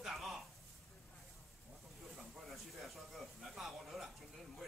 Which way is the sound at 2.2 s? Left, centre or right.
Centre.